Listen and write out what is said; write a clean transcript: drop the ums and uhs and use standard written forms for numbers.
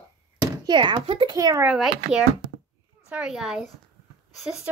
Here, I'll put the camera right here. Sorry, guys. Sister.